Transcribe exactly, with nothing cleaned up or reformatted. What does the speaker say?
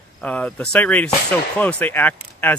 Uh, the sight radius is so close, they act as